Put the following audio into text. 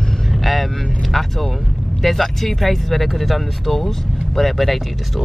At all. There's like two places where they could have done the stalls, where they do the stalls.